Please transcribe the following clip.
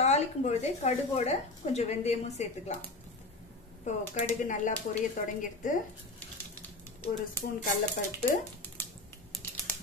தாளிக்கும் பொழுதே கடுகோட கொஞ்சம் வெந்தயமும் சேர்த்துக்கலாம். இப்போ கடுகு நல்லா பொரிய தொடங்கிடுத்து. ஒரு ஸ்பூன் கடலப்பருப்பு,